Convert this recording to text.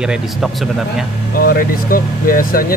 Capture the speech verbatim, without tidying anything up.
Ready stock sebenarnya? Oh, ready stock biasanya.